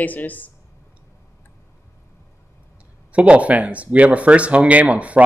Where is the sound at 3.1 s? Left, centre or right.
Right.